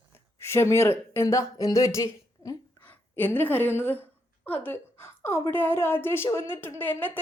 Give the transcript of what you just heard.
ഷമീർ, എന്താ, എന്തു പറ്റി? എന്തിനു കരയുന്നത്? അത് അവിടെ ആ രാജേഷ് വന്നിട്ടുണ്ട്, എന്നെ.